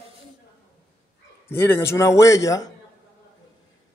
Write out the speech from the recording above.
Miren, es una huella.